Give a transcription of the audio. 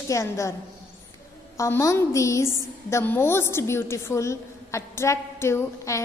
के अंदर। Among these the most beautiful, attractive.